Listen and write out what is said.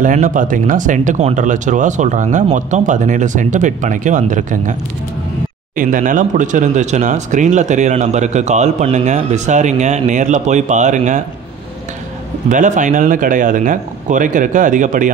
விலைன்னு பார்த்தீங்கன்னா சென்ட்டுக்கு 1.5 லட்ச ரூபா சொல்கிறாங்க. மொத்தம் 17 சென்ட்டு விற்பனைக்கு வந்திருக்குங்க. இந்த நிலம் பிடிச்சிருந்துச்சுன்னா ஸ்க்ரீனில் தெரிகிற நம்பருக்கு கால் பண்ணுங்கள், விசாரிங்க, நேரில் போய் பாருங்கள். விலை ஃபைனல்னு கிடையாதுங்க, குறைக்கிறதுக்கு அதிகப்படியான.